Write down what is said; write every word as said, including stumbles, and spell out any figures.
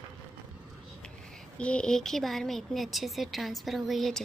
ये एक ही बार में इतने अच्छे से ट्रांसफ़र हो गई है।